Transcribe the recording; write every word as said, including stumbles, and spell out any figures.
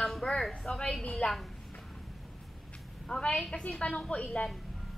Numbers. Okay, bilang. Okay? Kasi yung tanong ko ilan.